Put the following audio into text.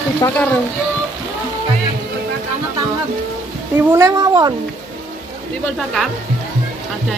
Dibakar. Anget-anget. Tiwule mawon. Tiwul bakar. Ada.